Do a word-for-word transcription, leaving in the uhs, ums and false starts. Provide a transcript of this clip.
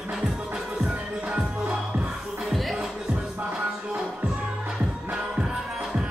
Meneando, destrozando y dando, subiendo y después bajando. Now, now, now, now.